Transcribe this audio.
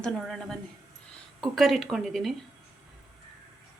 ಅಂತ ನೋಡೋಣ ಬನ್ನಿ. ಕುಕ್ಕರ್ ಇಟ್ಕೊಂಡಿದ್ದೀನಿ.